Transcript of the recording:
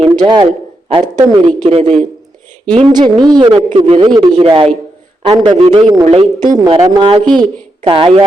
என்றால் அர்த்தம் இருக்கிறது. இன்று நீ எனக்கு விதையிடுகிறாய். அந்த விதை முளைத்து மரமாகி காயா.